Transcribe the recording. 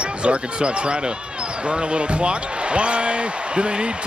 Is Arkansas trying to burn a little clock? Why do they need to?